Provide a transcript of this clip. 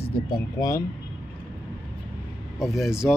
Is the bank one of the.